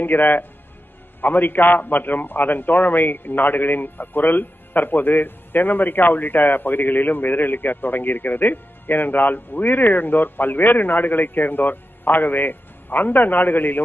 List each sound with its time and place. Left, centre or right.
0.0 s a man's voice: left